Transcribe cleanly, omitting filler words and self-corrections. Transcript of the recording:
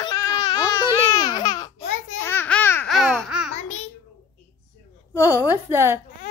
Ang galing ah. What's it? Oh. Mommy? Oh, what's that?